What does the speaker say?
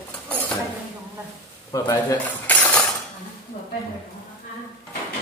Pais thiab.